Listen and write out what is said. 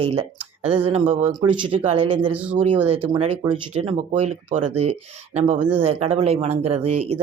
இல்லை. அதாவது நம்ம குளிச்சுட்டு காலையில் எழுந்திரிச்சு சூரிய உதயத்துக்கு முன்னாடி குளிச்சுட்டு நம்ம கோயிலுக்கு போகிறது, நம்ம வந்து கடவுளை வணங்குறது.